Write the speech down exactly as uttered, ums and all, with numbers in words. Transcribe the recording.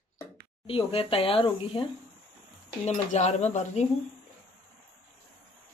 हो गया, तैयार हो गई है। इन्हें मैं जार में भर रही हूँ।